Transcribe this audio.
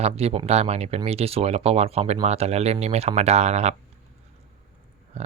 ครับที่ผมได้มานี่เป็นมีดที่สวยและประวัติความเป็นมาแต่ละเล่มนี่ไม่ธรรมดานะครับ